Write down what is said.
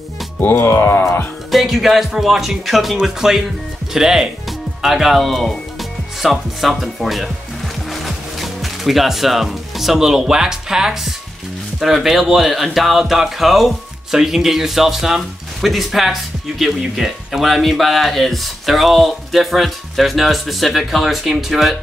Whoa. Thank you guys for watching Cooking with Clayton. Today, I got a little something something for you. We got some little wax packs that are available at undialed.co, so you can get yourself some. With these packs, you get what you get. And what I mean by that is they're all different. There's no specific color scheme to it.